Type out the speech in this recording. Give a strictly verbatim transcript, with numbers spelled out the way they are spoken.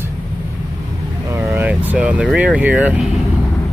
All right, so on the rear here,